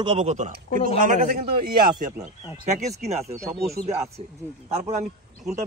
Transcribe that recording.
অবগত না, কিন্তু আমার কাছে কিন্তু ইয়ে আছে, আপনার প্যাকেজ কিনা আছে, সব ওষুধে আছে। তারপর আমি কোনটা।